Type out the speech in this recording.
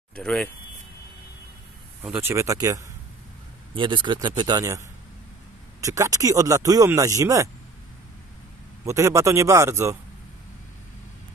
Jerry, mam do ciebie takie niedyskretne pytanie. Czy kaczki odlatują na zimę? Bo ty chyba to nie bardzo.